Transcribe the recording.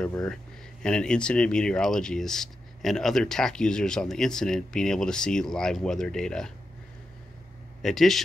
And an incident meteorologist and other TACC users on the incident being able to see live weather data.